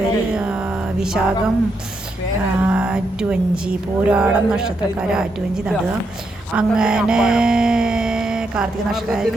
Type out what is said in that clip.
വിശാഖം ആറ്റുവഞ്ചി, പൂരാടം നക്ഷത്രക്കാർ ആറ്റുവഞ്ചി നടുക. അങ്ങനെ കാർത്തിക നക്ഷത്രക്കാർ.